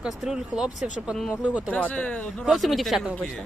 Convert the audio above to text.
Кастрюль хлопців, щоб вони могли готувати. Даже Хлопцям і дівчатам, вибачте.